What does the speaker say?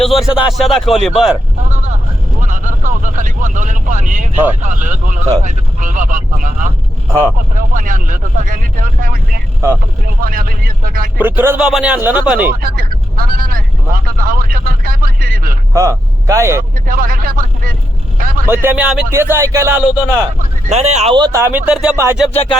वर्षात आशा दाखवली बर. 2014 साली गोंदवलेलं पाणी ज्यावेळेस आलं, 2000 साली पृथ्वीराज बाबा असताना पत्र्यावर पाणी आणलं, तर सगळ्यांनी त्यावेळेस काय म्हटले? पत्र्यावर पाणी आलं, हे येतं का? पृथ्वीराज बाबांनी आणलं ना पाणी. नाही, नाही, नाही. आता 10 वर्षात आज काय परिस्थिती आहे इथं? हा, काय आहे? त्या भागात काय परिस्थिती आहे? काय परिस्थिती? मग ते आम्ही तेच ऐकायला आलो होतो ना. नाही नाही, आहोत आम्ही तर त्या भाजपच्या.